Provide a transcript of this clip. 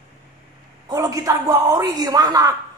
Kalau gitar gua ori gimana?